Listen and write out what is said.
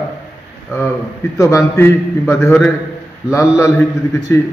ପିତ୍ତ ବାନ୍ତି କିମ୍ବା ଦେହରେ ଲାଲ ଲାଲ ହେଇକି ଯଦି କିଛି।